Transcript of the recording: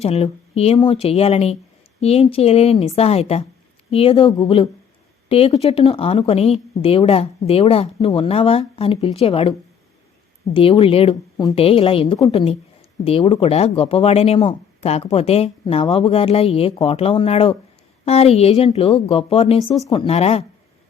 ఆలోచనలు, ఏమో చెయ్యాలని, ఏం చేయలేని నిస్సహాయత, ఏదో గుబులు. టేకు చెట్టును ఆనుకొని దేవుడా దేవుడా నువ్వున్నావా అని పిలిచేవాడు. దేవుడు లేడు, ఉంటే ఇలా ఎందుకుంటుంది? దేవుడు కూడా గొప్పవాడేనేమో, కాకపోతే నవాబుగార్లా ఏ కోటలో ఉన్నాడో. ఆరి ఏజెంట్లు గొప్పవారిని చూసుకుంటున్నారా?